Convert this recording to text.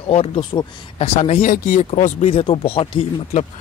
और दोस्तों ऐसा नहीं है कि ये क्रॉस ब्रीड है तो बहुत ही मतलब।